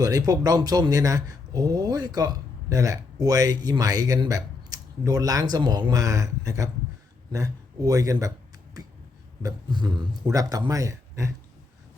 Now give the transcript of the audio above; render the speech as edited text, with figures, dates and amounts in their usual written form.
ส่วนไอ้พวกด้อมส้มเนี่ยนะ โอ้ยก็นั่นแหละ อวยอีไหมกันแบบโดนล้างสมองมานะครับ นะอวยกันแบบ หูดับตับไหมอะนะ